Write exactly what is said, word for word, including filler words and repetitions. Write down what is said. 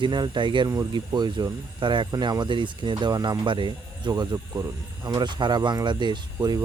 Original tiger মুরগি প্রয়োজন, তারা এখনই আমাদের স্ক্রিনে দেওয়া নাম্বারে যোগাযোগ করুন। আমরা সারা বাংলাদেশ পরিবহন।